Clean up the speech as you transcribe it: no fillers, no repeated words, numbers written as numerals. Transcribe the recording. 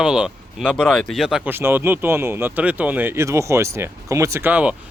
Набирайте. Є також на 1 тонну, на 3 тони і двохосні. Кому цікаво,